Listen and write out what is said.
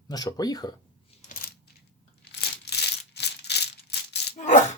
Ну що, поїхали?